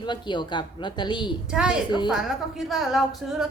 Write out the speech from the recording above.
ว่าเกี่ยวกับลอตเตอรี่ ใช่ ที่ซื้อ ก็ฝันแล้วก็คิดว่าเราซื้อลอต